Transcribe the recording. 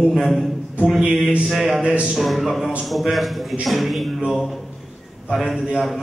Pugliese, adesso abbiamo scoperto che Cirillo, parente di